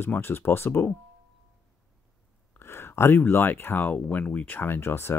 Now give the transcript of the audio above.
As much as possible. I do like how when we challenge ourselves.